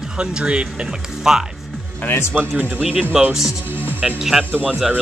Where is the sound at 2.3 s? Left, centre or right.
Right.